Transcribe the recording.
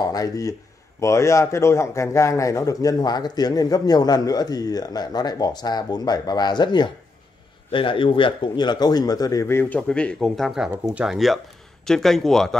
Này thì với cái đôi họng kèn gang này nó được nhân hóa cái tiếng lên gấp nhiều lần nữa thì nó lại bỏ xa 4733 rất nhiều. Đây là ưu việt cũng như là cấu hình mà tôi review cho quý vị cùng tham khảo và cùng trải nghiệm trên kênh của Toàn.